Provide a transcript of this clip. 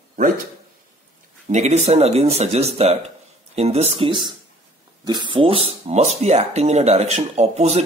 Right? Negative sign again suggests that in this case, the force must be acting in a direction opposite.